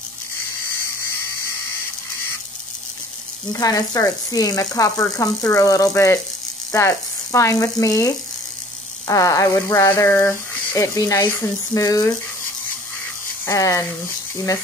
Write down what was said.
You can kind of start seeing the copper come through a little bit. That's fine with me. I would rather it be nice and smooth and you miss